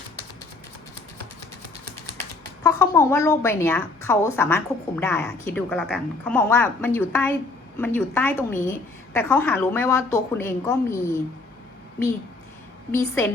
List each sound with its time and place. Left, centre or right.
2.6 s a woman's voice: centre